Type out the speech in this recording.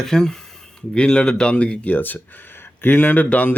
দেখেন গ্রিন লাইটের ডান দিকে কী আছে। গ্রিন লাইটের ডান।